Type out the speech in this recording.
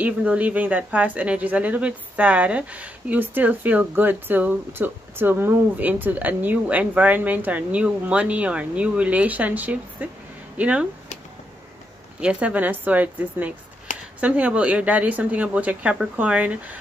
Even though leaving that past energy is a little bit sad, you still feel good to move into a new environment or new money or new relationships, you know? Yeah, Seven of Swords is next. Something about your daddy, something about your Capricorn.